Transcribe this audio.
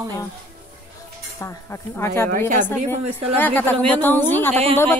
Tá, a que abrir, vai saber. Vamos ver se ela abrir pelo tá com um botãozinho, ela tá com dois.